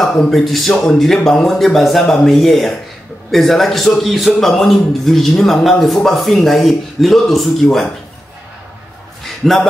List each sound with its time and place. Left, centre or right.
0.0 s a man's voice: centre
9.4 s a man's voice: centre